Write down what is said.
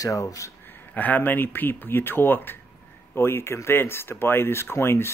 Yourselves. How many people you talked or you convinced to buy this coin.